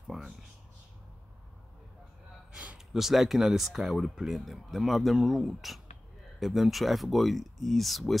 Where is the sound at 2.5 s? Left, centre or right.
Centre.